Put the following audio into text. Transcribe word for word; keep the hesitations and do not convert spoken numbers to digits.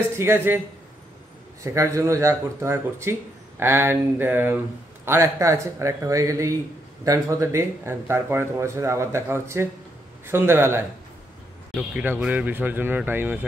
ঠিক আছে, শেখার জন্য যা করতে হয় করছি। অ্যান্ড আর একটা আছে, আর একটা হয়ে গেলেই done for the day. And তারপরে তোমাদের সাথে আবার দেখা হচ্ছে সন্ধ্যেবেলায়। লক্ষ্মী ঠাকুরের বিসর্জনের টাইম এসে।